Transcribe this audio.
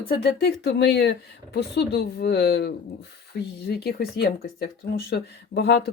Це для тих, хто миє посуду в якихось ємкостях, тому що багато.